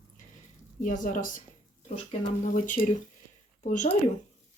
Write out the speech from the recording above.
Я зараз трошки нам на вечерю пожарю.